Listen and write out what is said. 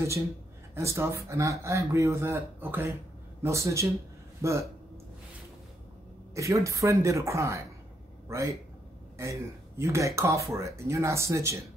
Snitching and stuff, and I agree with that, okay? No snitching. But if your friend did a crime, right, and you get caught for it and you're not snitching.